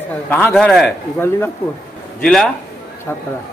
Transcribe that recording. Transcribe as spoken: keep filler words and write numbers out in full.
कहाँ घर है? गोलीनाथपुर। जिला? छपरा।